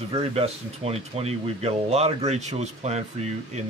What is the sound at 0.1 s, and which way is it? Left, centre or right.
Speech, right.